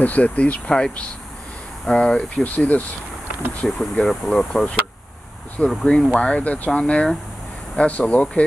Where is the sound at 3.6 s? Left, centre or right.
Centre.